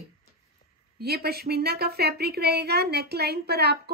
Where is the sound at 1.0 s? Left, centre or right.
Right.